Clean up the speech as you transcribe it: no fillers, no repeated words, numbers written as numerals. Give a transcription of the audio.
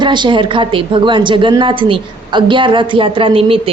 વડોદરા શહેર ખાતે ભગવાન જગન્નાથની 11 રથયાત્રા નિમિત્તે.